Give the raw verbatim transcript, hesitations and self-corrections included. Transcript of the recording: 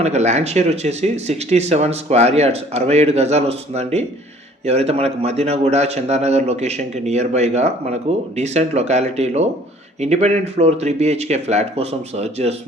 మనకు land share వచ్చేసి sixty seven square yards, అరవై ఏడు గజాలు వస్తుందండి. ఎవరైతే మనకు మదీనాగూడ, చందానగర్ లొకేషన్కి నియర్ బైగా మనకు decent లొకాలిటీలో independent floor three B H K flat కోసం సర్చ్ చేస్తున్నారు.